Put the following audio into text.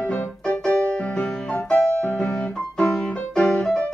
(no speech)